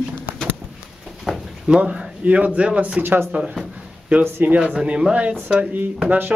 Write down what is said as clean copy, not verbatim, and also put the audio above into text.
Но ее дело сейчас его семья занимается, и насчет.